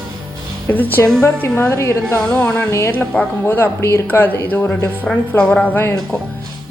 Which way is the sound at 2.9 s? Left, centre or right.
Centre.